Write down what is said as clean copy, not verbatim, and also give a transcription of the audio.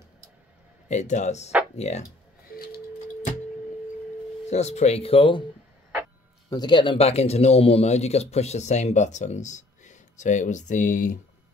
It does, yeah. So that's pretty cool. And to get them back into normal mode, you just push the same buttons. So it was the